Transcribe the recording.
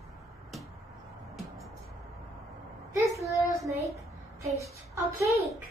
This little snake tastes a cake.